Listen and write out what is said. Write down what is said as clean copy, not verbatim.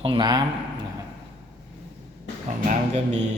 ห้องน้ำนะครับ ห้องน้ำก็มี